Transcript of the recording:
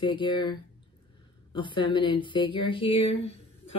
Figure, a feminine figure here.